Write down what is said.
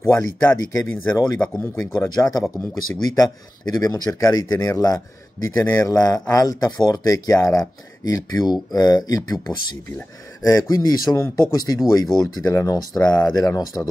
Qualità di Kevin Zeroli va comunque incoraggiata, va comunque seguita e dobbiamo cercare di tenerla alta, forte e chiara il più possibile. Quindi sono un po' questi due i volti della nostra.